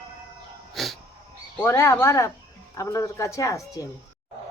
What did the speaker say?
পরে আবার আপনাদের কাছে আসছি আমি।